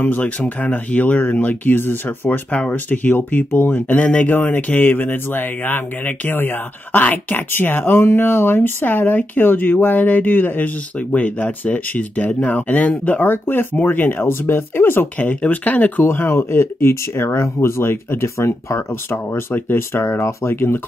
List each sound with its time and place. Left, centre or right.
0.0 s speech: left
3.9 s speech: left
4.3 s speech: left
7.5 s speech: left
16.1 s speech: left
19.5 s speech: left